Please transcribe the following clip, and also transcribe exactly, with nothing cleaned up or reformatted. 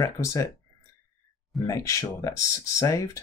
Prerequisite. Make sure that's saved.